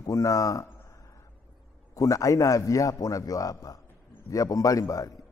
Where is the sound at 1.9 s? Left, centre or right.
Left.